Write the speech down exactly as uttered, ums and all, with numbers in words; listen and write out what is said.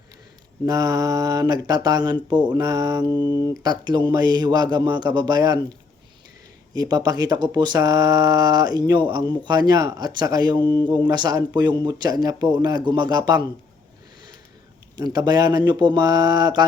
Na nagtatangan po ng tatlong mahihiwaga, mga kababayan. Ipapakita ko po sa inyo ang mukha niya at saka yung kung nasaan po yung mutya niya po na gumagapang. Ang tabayanan nyo po, mga.